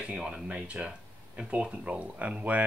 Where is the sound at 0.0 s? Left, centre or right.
Centre.